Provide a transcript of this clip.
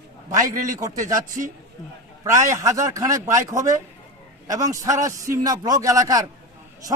Bike rally করতে যাচ্ছি। প্রায় হাজার খানেক বাইক হবে এবং সারা সিমনা ব্লক এলাকার।